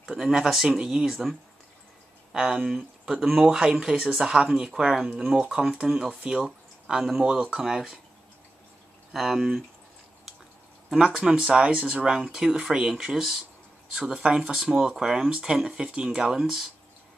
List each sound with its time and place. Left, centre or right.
0.1 s speech: centre
2.3 s speech: centre
9.1 s speech: centre
10.9 s speech: centre
12.2 s speech: centre
15.2 s speech: centre